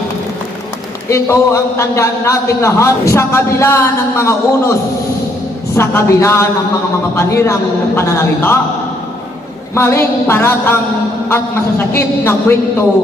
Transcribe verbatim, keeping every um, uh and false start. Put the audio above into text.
Ito ang tandaan nating lahat sa kabila ng mga unos, sa kabila ng mga mapapanirang pananalita, maling paratang at masasakit na kwento.